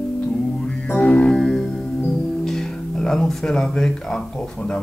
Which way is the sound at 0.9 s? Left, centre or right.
Left.